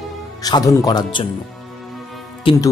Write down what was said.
সাধন করার জন্য। কিন্তু।